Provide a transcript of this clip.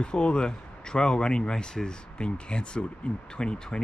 Before the trail running races being cancelled in 2020,